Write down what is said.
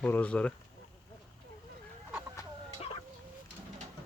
Horozları.